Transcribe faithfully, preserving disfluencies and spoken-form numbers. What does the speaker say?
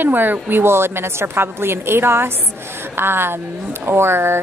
Where we will administer probably an A D O S um, or